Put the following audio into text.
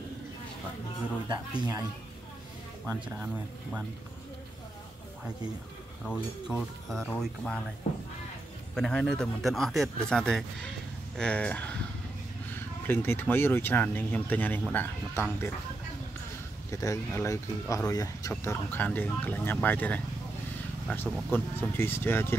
បាទនេះគឺរុយដាក់2ថ្ងៃបានច្រើនមែនបានហើយគេរយចូលរយក្បាលហើយប៉ុន្តែហើយនៅតែមិនទាន់អស់ទៀតដោយសារតែអឺភ្លៀងថ្មីថ្មីរុយច្រើនអញ្ចឹងខ្ញុំទិញអានេះមកដាក់មកតង់ទៀតទៅឥឡូវគឺអស់រុយហើយឈប់ទៅរំខានយើងកន្លែងញ៉ាំបាយទៀតហើយបាទសូមអរគុណសូមជួយ។